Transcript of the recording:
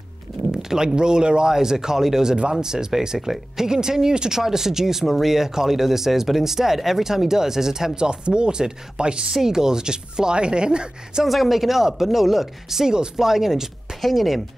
like roll her eyes at Carlito's advances, basically. He continues to try to seduce Maria, Carlito this is, but instead, every time he does, his attempts are thwarted by seagulls just flying in. Sounds like I'm making it up, but no, look, seagulls flying in and just pinging him.